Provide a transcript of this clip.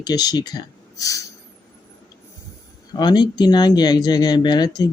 শিখা। অনেক দিন আগে এক জায়গায় বেড়াতে।